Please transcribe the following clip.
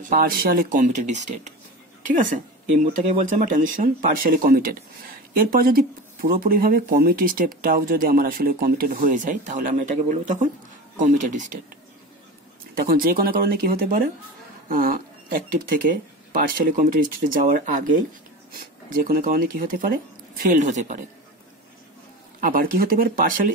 Partially committed state, ঠিক আছে? এই মুহূর্তটাকে বলছে আমার transition partially committed. এরপর যদি পুরোপুরিভাবে কমিটি স্টেটটাও যদি আমার আসলে কমিটেড হয়ে যায়, তাহলে আমরা এটাকে বলবো তখন কমিটেড স্টেট। তখন যে কোনো কারণে কি হতে পারে, অ্যাক্টিভ থেকে পার্শিয়ালি কমিটেড স্টেটে যাওয়ার আগেই যে কোনো কারণে কি হতে পারে, ফেল্ড হতে পারে। আবার কি হতে পারে, পার্শিয়ালি।